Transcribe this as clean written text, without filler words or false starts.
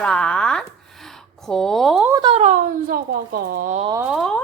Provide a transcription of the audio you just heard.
커다란 사과가.